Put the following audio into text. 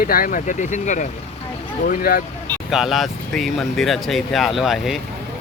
Time आहे त्या station कडे आहे गोविंदराज. कालाहस्ती मंदिराच्या इथे आलो आहे.